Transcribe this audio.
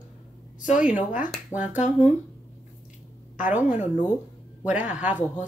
So you know what? When I come home, I don't want to know whether I have a husband.